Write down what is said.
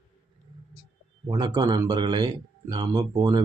வணக்கம் நண்பர்களே, நாம் போன.